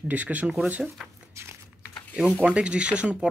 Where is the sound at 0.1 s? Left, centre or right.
Right.